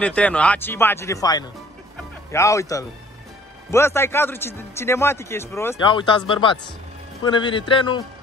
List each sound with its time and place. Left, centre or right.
0.0 s a man's voice: centre